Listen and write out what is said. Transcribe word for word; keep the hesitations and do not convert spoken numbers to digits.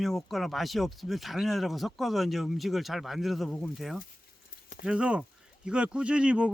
없거나 맛이 없으면 다른 애들하고 섞어서 이제 음식을 잘 만들어서 먹으면 돼요. 그래서 이걸 꾸준히 먹.